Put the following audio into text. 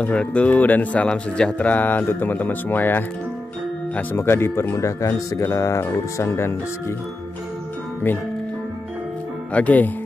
Wabarakatuh dan salam sejahtera untuk teman-teman semua ya. Nah, semoga dipermudahkan segala urusan dan rezeki. Amin. Oke.